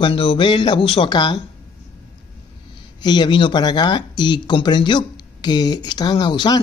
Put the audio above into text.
Cuando ve el abuso acá, ella vino para acá y comprendió que estaban abusando.